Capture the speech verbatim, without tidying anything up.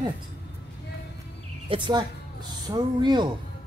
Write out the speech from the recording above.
It's like so real.